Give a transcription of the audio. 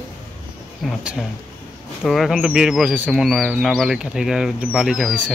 আচ্ছা, তো এখন তো বিয়ের বয়স হয়েছে মনে হয়, নাবালিকা থেকে বালিকা হয়েছে।